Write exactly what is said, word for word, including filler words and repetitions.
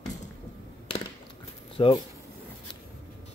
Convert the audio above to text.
So.